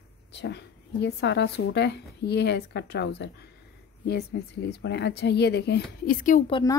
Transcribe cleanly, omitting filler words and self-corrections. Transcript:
अच्छा, ये सारा सूट है, ये है इसका ट्राउज़र, ये इसमें स्लीव्स पड़े हैं। अच्छा ये देखें, इसके ऊपर ना।